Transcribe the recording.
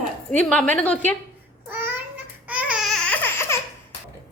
നീ മമ്മേനെ നോക്കിയേ.